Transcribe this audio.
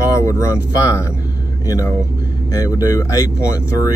Car would run fine, you know, and it would do 8.3,